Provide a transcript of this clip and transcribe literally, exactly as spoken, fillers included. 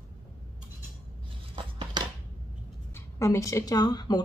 Và mình sẽ cho một.